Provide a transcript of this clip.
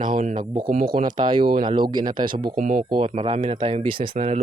Nagbuko-muko na tayo, nalugi na tayo sa buko-muko at marami na tayong business na.